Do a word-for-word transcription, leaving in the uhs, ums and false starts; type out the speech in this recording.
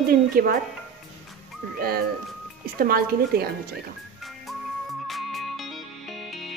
दिन के बाद इस्तेमाल के लिए तैयार हो जाएगा।